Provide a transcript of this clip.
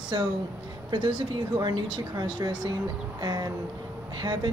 So for those of you who are new to crossdressing and haven't